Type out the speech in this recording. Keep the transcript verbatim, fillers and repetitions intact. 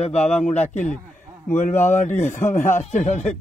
ବାବାଙ୍କୁ ଡାକିଲି, ମୁଁ କହିଲି ବାବା ଟିକେ ତମେ ଆସିଲ।